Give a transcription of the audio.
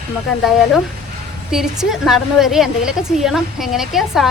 നമുക്ക് എന്തായാലും തിരിച്ച് നടന്നു വരിക, എന്തെങ്കിലുമൊക്കെ ചെയ്യണം. എങ്ങനെയൊക്കെ.